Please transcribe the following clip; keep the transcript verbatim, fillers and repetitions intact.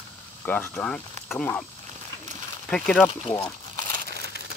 Gosh darn it. Come on. Pick it up for him.